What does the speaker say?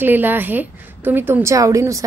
आहे, तुम्ही तुमच्या आवडीनुसार.